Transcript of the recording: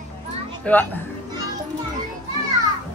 Diba?